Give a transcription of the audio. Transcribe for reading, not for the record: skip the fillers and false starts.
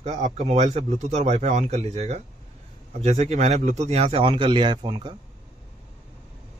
आपका मोबाइल से ब्लूटूथ और वाईफाई ऑन कर लीजिएगा। अब जैसे कि मैंने ब्लूटूथ यहाँ से ऑन कर लिया है फ़ोन का।